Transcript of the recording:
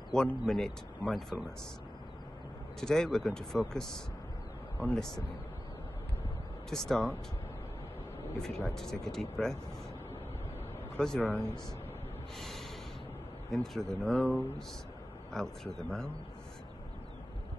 1 Minute Mindfulness. Today we're going to focus on listening. To start, if you'd like to take a deep breath, close your eyes, in through the nose, out through the mouth.